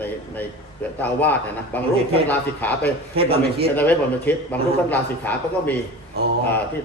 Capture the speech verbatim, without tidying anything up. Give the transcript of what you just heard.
ในในเจ้าอาวาสเนี่ยนะบางรูปท่านลาสิกขาไป เพศบรรพชิต ในเพศบรรพชิตบางรูปท่านลาสิกขาไปก็มี อ๋อ อ่าที่